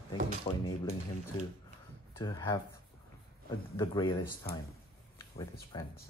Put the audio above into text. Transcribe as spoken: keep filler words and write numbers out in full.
Thank you for enabling him to to have a, the greatest time with his friends.